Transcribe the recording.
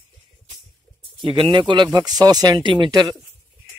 ये गन्ने को लगभग 100 सेंटीमीटर।